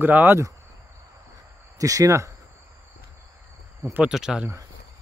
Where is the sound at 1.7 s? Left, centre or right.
Right.